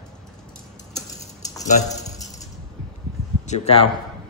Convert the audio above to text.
Đây, chiều cao.